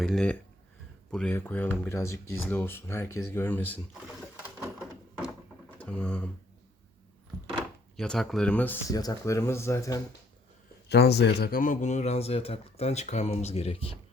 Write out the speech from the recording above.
Böyle buraya koyalım, birazcık gizli olsun. Herkes görmesin. Tamam. Yataklarımız zaten ranza yatak ama bunu ranza yataklıktan çıkarmamız gerek.